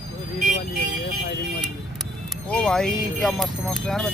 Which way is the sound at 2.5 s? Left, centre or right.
Centre.